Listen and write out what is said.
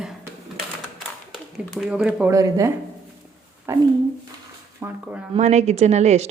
ಇಲ್ಲಿ ಪುಳಿಯೋಗರೆ ಪೌಡರ್ ಇದೆ, ಬನ್ನಿ ಮಾಡ್ಕೊಳ್ಳೋಣ. ಮನೆ ಕಿಚನಲ್ಲಿ ಎಷ್ಟು.